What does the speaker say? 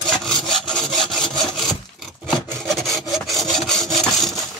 (no speech)